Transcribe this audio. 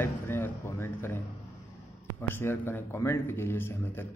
Like करें और comment करें और शेयर करें। कमेंट के जरिए से हमें।